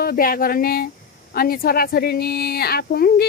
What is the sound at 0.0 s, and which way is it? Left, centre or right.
A woman's voice, left.